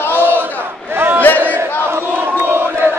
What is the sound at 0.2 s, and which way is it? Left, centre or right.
Battle cry, right.